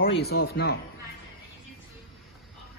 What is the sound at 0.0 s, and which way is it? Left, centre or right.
Speech, left.